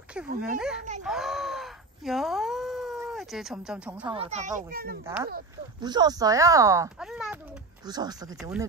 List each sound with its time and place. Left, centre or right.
0.4 s a child's voice: centre
1.0 s a sound: centre
4.1 s a child's voice: right
5.0 s speech: centre
7.8 s a child's voice: centre